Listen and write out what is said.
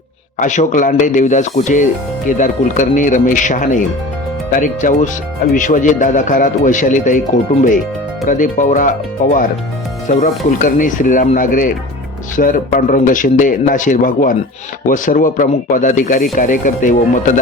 अशोक लांडे, देविदास कुचे, केदार कुलकर्णी, रमेश शहाणे, तारिक चाऊस, विश्वजित दादा खरात, वैशालीताई कोटुंबे, प्रदीप पवार, सौरभ कुलकर्णी, श्रीराम नागरे सर, पांडुरंग शिंदे, नाशिर भगवान व सर्व प्रमुख पदाधिकारी, कार्यकर्ते व मतदार.